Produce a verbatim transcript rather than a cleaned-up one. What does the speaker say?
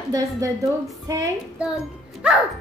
Does the dog say? Dog. Oh!